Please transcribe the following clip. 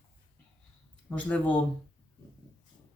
Можливо.